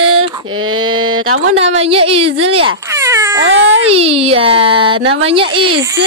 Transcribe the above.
Kamu namanya Izul ya? Oh iya, namanya Izul.